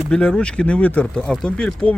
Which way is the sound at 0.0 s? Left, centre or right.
Centre.